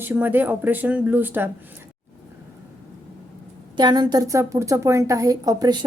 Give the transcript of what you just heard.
मध्ये operation blue star. त्यानंतरचा पुढचा पॉईंट आहे ऑपरेशन.